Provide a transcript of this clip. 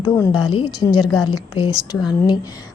ఉండాలి. Ginger garlic paste అన్నీ.